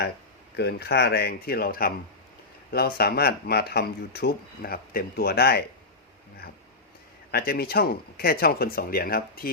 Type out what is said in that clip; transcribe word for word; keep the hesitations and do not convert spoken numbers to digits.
เกินค่าแรงที่เราทำ เราสามารถมาทำ YouTube นะครับเต็มตัวได้ นะครับ อาจจะมีช่องแค่ช่องคนสองเหรียญครับที่